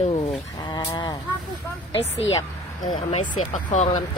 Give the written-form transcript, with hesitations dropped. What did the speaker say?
อยู่ค่ะ ไม้เสียบ เออเอาไม้เสียบประคองลำต้น